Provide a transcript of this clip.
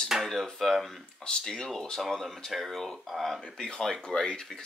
It's made of steel or some other material. It'd be high grade because